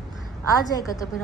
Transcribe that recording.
आ जाएगा तो फिर।